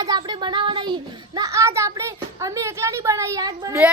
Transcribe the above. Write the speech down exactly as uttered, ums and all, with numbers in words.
આજ આપણે બનાવવાના છીએ. ના, આજ આપણે અમે એકલા નહીં બનાવીએ, આજ બનાવીએ.